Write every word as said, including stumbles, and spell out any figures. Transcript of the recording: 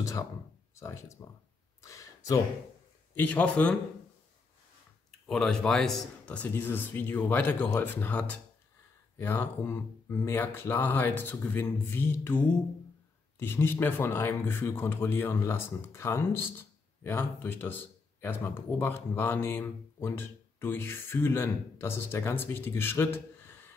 Tappen, sage ich jetzt mal. So, ich hoffe oder ich weiß, dass dir dieses Video weitergeholfen hat, ja, um mehr Klarheit zu gewinnen, wie du dich nicht mehr von einem Gefühl kontrollieren lassen kannst, ja, durch das erstmal Beobachten, Wahrnehmen und Durchfühlen. Das ist der ganz wichtige Schritt.